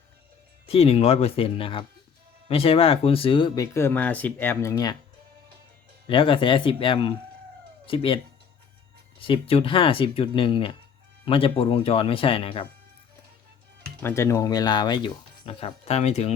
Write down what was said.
ที่ 100%นะครับ ไม่ใช่ว่าคุณซื้อเบรกเกอร์มา 10 แอมป์อย่างเงี้ย แล้วกระแส 10 แอมป์11 10.5 10.1 เนี่ย มันจะปลดวงจรไม่ใช่นะครับ มันจะหน่วงเวลาไว้อยู่นะครับ ถ้าไม่ถึง